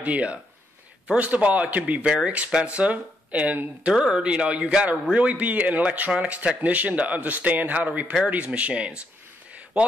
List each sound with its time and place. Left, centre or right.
0.0 s a man's voice: right